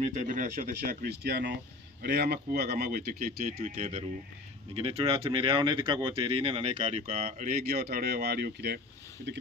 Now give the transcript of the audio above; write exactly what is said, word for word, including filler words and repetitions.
Mbĩrĩra ciothe cia Kristiano arĩa makuaga magwĩtĩkĩtie ituĩke theru. Ningĩ nĩ tũĩ atĩ mĩĩrĩ yao nĩ ĩthikagwo tĩri-inĩ na nĩ ĩkariũka rĩngĩ o ta ũrĩa wariũkire.